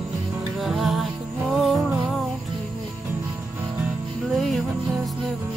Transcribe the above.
That I can hold on to, believe in this little.